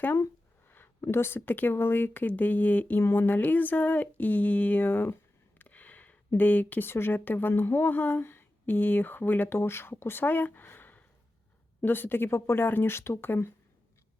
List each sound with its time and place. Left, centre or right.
1.1 s speech: left
3.0 s a sound: left
6.8 s speech: left